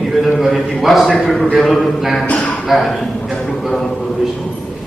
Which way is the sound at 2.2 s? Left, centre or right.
Left.